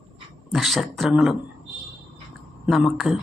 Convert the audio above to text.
നക്ഷത്രങ്ങളും നമുക്ക്.